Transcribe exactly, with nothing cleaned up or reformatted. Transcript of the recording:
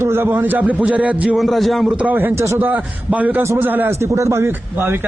तुळजाभवानीचे आपले पुजारी आहेत जीवनराजे अमृतराव, ह्यांच्या सुद्धा भाविकांसोबत झाल्या असते. कुठे आहेत भाविक? भाविक.